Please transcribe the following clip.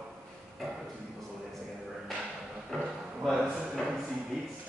Put two people slow dancing together right now. But this is MPC Beats.